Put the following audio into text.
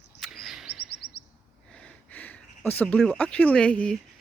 Особливо аквілегії.